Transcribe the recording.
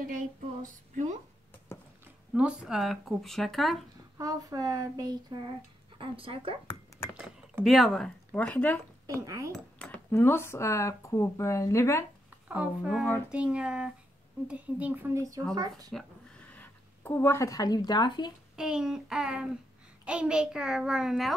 Lepels bloem. نص كوب شكر. Halve beker suiker. بيضة واحدة. 1 ei. نص كوب لبن أو Halve ding van dit yoghurt. Ja. كوب واحد حليب دافي. 1 beker warme melk.